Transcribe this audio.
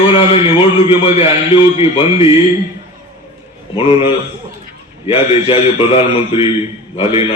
आम्ही निवडणुकीमध्ये आणली होती बंदी, म्हणूनच या देशाचे प्रधानमंत्री झाले.